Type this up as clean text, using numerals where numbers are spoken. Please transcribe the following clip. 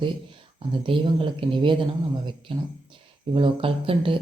அந்த தெய்வங்களுக்கு நிவேதனம் நம்ம வைக்கணும். இவ்வளோ கற்கண்டு.